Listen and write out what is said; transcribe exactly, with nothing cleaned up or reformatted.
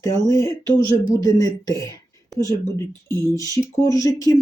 Але то вже буде не те. То вже будуть інші коржики.